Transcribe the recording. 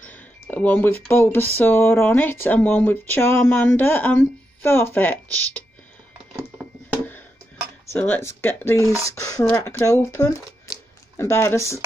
One with Bulbasaur on it and one with Charmander and Farfetch'd. So let's get these cracked open. And by the